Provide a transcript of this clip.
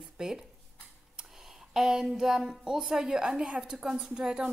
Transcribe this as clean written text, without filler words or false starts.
bed. And also you only have to concentrate on